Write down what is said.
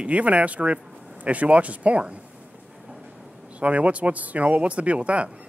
You even asked her if she watches porn. So, I mean, what's the deal with that?